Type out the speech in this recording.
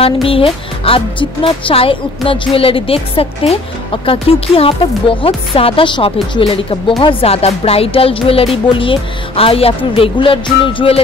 भी है, आप जितना चाहे उतना ज्वेलरी देख सकते हैं। और क्योंकि यहाँ पर बहुत ज़्यादा शॉप है ज्वेलरी का, बहुत ज़्यादा ब्राइडल ज्वेलरी बोलिए या फिर रेगुलर ज्वेलरी।